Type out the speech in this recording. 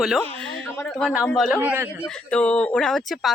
হলো, তোমার নাম বলো। তো ওরা হচ্ছে।